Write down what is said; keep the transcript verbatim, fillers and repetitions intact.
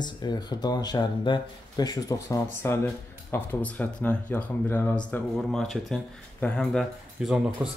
Xırdalan şəhərində beş yüz doxsan altı saylı avtobus xəttinə yaxın bir ərazidə Uğur Marketin və həm də yüz on doqquz.